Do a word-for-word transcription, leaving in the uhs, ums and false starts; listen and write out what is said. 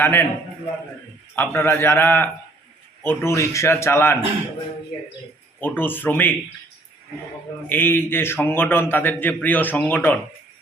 জানেন, আপনারা যারা অটো রিক্সা চালান, অটো শ্রমিক, এই যে সংগঠন, তাদের যে প্রিয় সংগঠন।